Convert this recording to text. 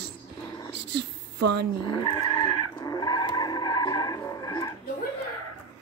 It's just funny.